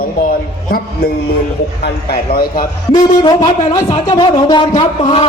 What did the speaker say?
องบอล ครับ 16,800 ครับ 16,800ศาลเจ้าพ่อหนองบอนครับมา